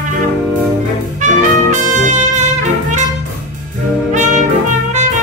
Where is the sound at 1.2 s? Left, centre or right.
Right.